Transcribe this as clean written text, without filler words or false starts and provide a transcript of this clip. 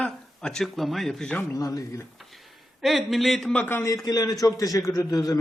Açıklama yapacağım bunlarla ilgili. Evet, Milli Eğitim Bakanlığı yetkililerine çok teşekkür ediyoruz.